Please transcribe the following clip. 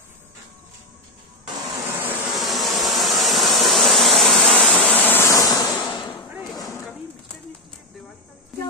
अरे कभी मिस्टर।